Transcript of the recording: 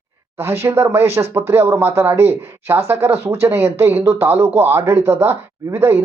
Tahsildar Mahesh S ಪತ್ರಿ ಅವರು ಮಾತನಾಡಿ, ಶಾಸಕರ ಸೂಚನೆಯಂತೆ ಇಂದು ತಾಲೂಕು ಆಡಳಿತದ ವಿವಿಧ.